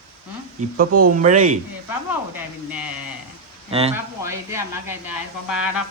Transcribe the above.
ഇപ്പൊ പോകുമ്പോഴേ. ഇപ്പൊ പോകൂല പിന്നെ. ഇപ്പൊ പോയിട്ട് നമ്മക്ക് എല്ലാവർക്കും പാടെ.